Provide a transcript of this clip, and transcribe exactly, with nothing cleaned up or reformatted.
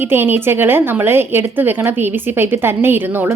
ഈ തേനീച്ചകൾ നമ്മൾ എടുത്തു വെക്കണ P V C പൈപ്പിൽ തന്നെ ഇരുന്നോളും.